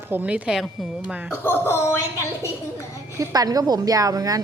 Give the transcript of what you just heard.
ผมนี่แทงหูมา โอ้โหยังกันลิงเลย พี่ปันก็ผมยาวเหมือนกัน